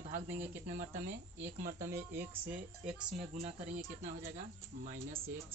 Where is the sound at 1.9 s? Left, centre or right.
Centre.